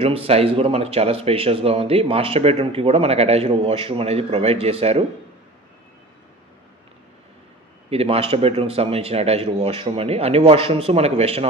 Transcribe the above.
Bedroom size కూడా మనకు చాలా స్పేషియస్గా ఉంది. మాస్టర్ బెడ్రూమ్కి కూడా మనకు అటాచ్డ్ వాష్రూమ్ అనేది ప్రొవైడ్ చేశారు. ఇది మాస్టర్ బెడ్రూమ్కి సంబంధించిన అటాచ్డ్ వాష్రూమ్ అని. అన్ని వాష్రూమ్స్ మనకు వెస్టర్న్.